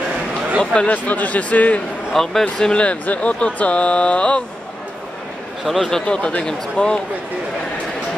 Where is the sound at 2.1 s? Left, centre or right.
Centre.